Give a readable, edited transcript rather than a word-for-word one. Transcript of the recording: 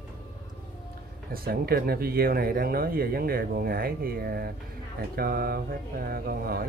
Sẵn trên video này đang nói về vấn đề bùa ngải thì cho phép con hỏi.